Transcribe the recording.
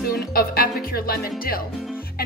Of Epicure lemon dill. And